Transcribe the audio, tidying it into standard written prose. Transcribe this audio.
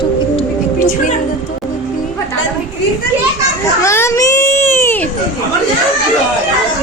একটু একটু ক্রিম দে তো দেখি। মামি।